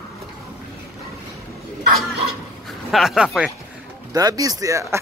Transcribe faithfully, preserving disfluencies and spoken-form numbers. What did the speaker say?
Rafa, da bist ja.